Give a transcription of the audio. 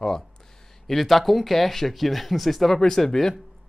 Ó, ele tá com cache aqui, né? Não sei se dá pra perceber.